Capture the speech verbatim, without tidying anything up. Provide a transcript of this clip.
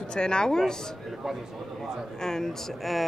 Ten hours, and uh,